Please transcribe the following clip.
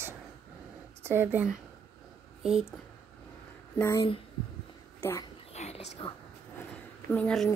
7, 8, 9, 10. Okay, let's go. May narinig.